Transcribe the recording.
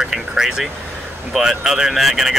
Freaking crazy. But other than that, gonna go.